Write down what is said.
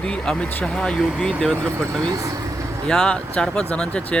अमित शहा, योगी, देवेंद्र फडणवीस या 4-5 जणांच्या.